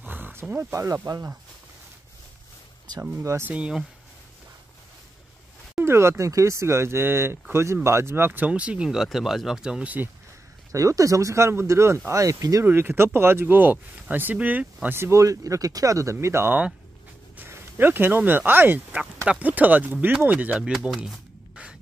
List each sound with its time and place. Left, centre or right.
0.0 s roaring cats: right
0.6 s speech: right
1.1 s speech: right
3.2 s speech: right
3.4 s speech: centre
5.9 s speech: right
8.5 s speech: centre
10.7 s speech: right
12.6 s speech: right
15.0 s speech: right
17.4 s speech: right
20.6 s speech: centre